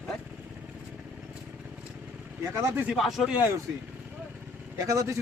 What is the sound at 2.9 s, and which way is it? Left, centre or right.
Speech, centre.